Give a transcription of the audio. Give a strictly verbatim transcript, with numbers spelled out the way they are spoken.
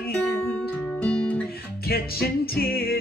Catching tears.